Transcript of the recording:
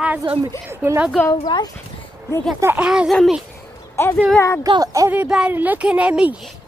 Eyes on me. When I go right, they got the eyes on me. Everywhere I go, everybody looking at me.